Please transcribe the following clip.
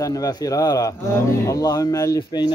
وفرارا. آمين. اللهم ألف بين.